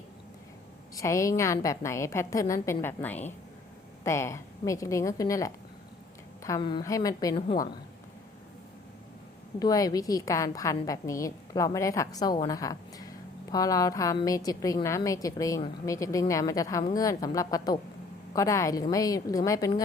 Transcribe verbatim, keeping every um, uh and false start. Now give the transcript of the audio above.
ใช้งานแบบไหน pattern นั้นเป็นแบบไหน แต่ magic ring ก็คือนี่แหละทำให้มันเป็นห่วง ด้วยวิธีการพันแบบนี้เราไม่ได้ถักโซ่นะคะ พอเราทำ magic ring นะ magic ring magic ring เนี่ยมันจะทำเงื่อนสำหรับกระตุกก็ได้หรือไม่หรือไม่เป็นเงื่อน